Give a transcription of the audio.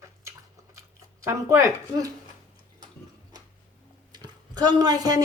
ตำกล้วย เครื่องหน่วยแค่นี้